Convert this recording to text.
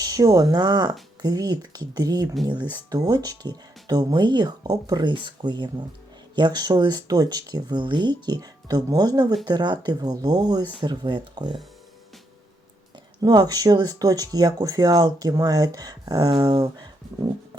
Якщо на квітки дрібні листочки, то ми їх оприскуємо. Якщо листочки великі, то можна витирати вологою серветкою. Ну, а якщо листочки, як у фіалки, мають